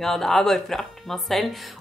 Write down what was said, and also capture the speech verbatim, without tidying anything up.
Det er bare for å erte meg selv.